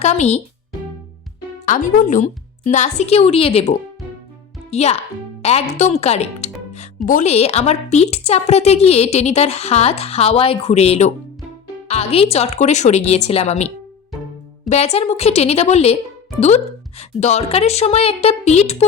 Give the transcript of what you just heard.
আমি বললুম, নাসিকে উড়িয়ে দেব। ইয়া, একদম কারেক্ট বলে আমার পিঠ চাপড়াতে গিয়ে টেনিদার হাত হাওয়ায় ঘুরে এলো। আগেই চট করে সরে গিয়েছিলাম আমি। বেজার মুখে টেনিদা বললে, দুধ, দরকারের সময় একটা পিঠ।